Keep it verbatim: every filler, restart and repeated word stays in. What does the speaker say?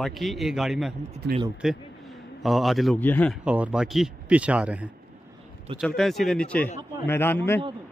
बाकी एक गाड़ी में हम इतने लोग थे, आधे लोग ये हैं और बाकी पीछे आ रहे हैं। तो चलते हैं सीधे नीचे मैदान में।